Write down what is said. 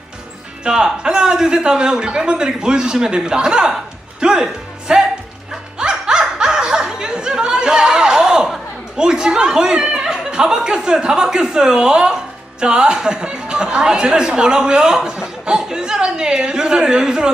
자, 하나, 둘, 셋 하면 우리 팬분들에게 보여주시면 됩니다. 하나, 둘, 셋! 윤슬 언니. 자, 오, 지금 거의 다 바뀌었어요. 다 바뀌었어요. 자, 아, 제나 씨 뭐라고요? 윤슬 언니. 윤슬.